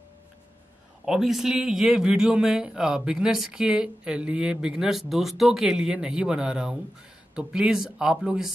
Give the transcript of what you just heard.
obviously ये video मैं beginners के लिए, बिगनर्स दोस्तों के लिए नहीं बना रहा हूँ, तो प्लीज़ आप लोग इस